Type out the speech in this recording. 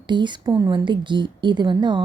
Teaspoon வந்து key. இது வந்து.